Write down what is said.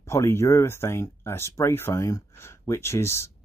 polyurethane spray foam, which is